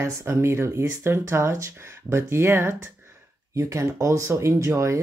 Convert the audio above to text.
Has a Middle Eastern touch, but yet you can also enjoy.